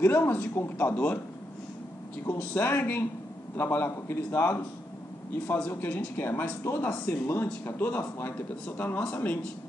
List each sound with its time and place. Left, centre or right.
0.0 s speech: left
2.2 s speech: left
5.7 s speech: left